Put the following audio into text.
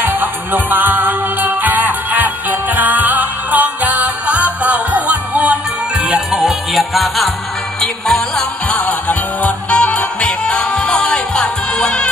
ค่ำลงมา แอบแอบเขียดจะนา ร้องยามฟ้าเป่าหวนหวน เขียดโมเขียดกาคำ ทีมหมอลำพากันม่วน เมฆดำลอยปั่นป่วน